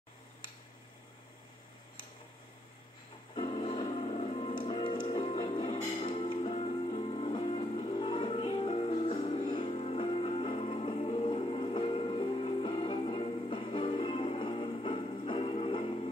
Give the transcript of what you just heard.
(no speech)